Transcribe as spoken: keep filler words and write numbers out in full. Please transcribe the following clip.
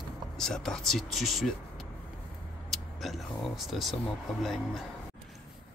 Ça a parti tout de suite. Alors, c'était ça mon problème.